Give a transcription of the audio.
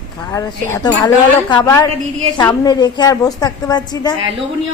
আর এত ভালো ভালো খাবার সামনে রেখে আর বসে থাকতে পারছি না। লোভনীয়।